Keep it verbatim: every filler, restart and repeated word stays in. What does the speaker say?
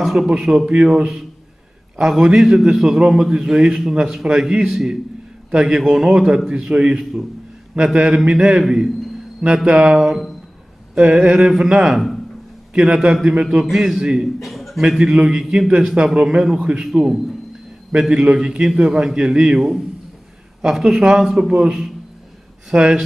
Άνθρωπος ο οποίος αγωνίζεται στον δρόμο της ζωής του να σφραγίσει τα γεγονότα της ζωής του, να τα ερμηνεύει, να τα ε, ερευνά και να τα αντιμετωπίζει με τη λογική του εσταυρωμένου Χριστού, με τη λογική του Ευαγγελίου, αυτός ο άνθρωπος θα